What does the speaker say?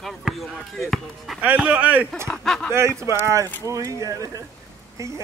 Coming for you on my kids, folks. Hey, look, hey. Hey, to my eyes, fool. He had it. He.